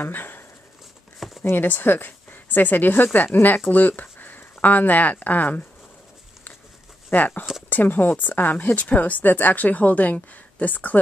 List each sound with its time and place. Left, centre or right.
0.0 s a sound: left
1.4 s speech: left
7.1 s speech: left